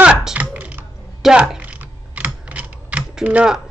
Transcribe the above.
Die. Do not.